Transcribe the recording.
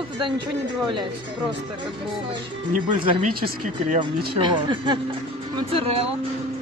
Туда ничего не добавлять, просто как бы овощ. Не бальзамический крем, ничего. Моцарелла.